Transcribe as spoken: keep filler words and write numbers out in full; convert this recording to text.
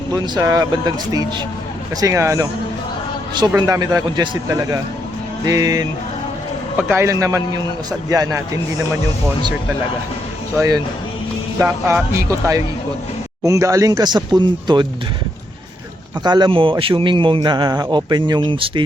Doon sa bandang stage. Kasi nga ano, sobrang dami talaga, congested talaga. Then, pagkain lang naman yung sadya natin, hindi naman yung concert talaga. So ayun, da, ah, ikot tayo, ikot. Kung galing ka sa puntod, akala mo, assuming mo na open yung stage.